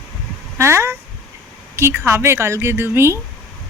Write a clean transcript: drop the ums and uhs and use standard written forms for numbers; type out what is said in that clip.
হ্যাঁ, কি খাবে কালকে তুমি?